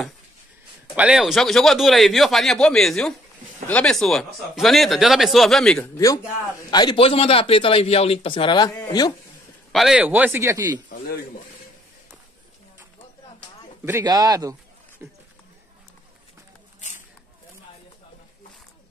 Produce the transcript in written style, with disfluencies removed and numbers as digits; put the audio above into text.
Valeu, jogou duro aí, viu? A farinha é boa mesmo, viu? Deus abençoa. Joanita, Deus abençoa, viu, amiga? Viu? Obrigada. Aí depois eu mando a preta lá enviar o link pra senhora lá, viu? Valeu, vou seguir aqui. Valeu, irmão. Obrigado.